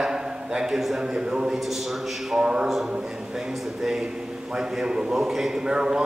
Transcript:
That gives them the ability to search cars and things that they might be able to locate the marijuana.